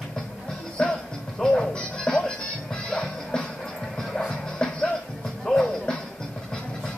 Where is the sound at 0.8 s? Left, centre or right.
Centre.